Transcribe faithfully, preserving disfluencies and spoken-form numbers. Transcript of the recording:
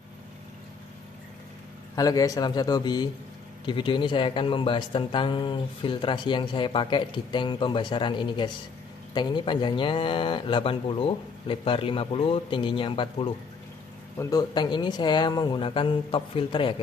Halo guys, salam satu hobi. Di video ini saya akan membahas tentang filtrasi yang saya pakai di tank pembesaran ini guys. Tank ini panjangnya delapan puluh, lebar lima puluh, tingginya empat puluh. Untuk tank ini saya menggunakan top filter ya guys.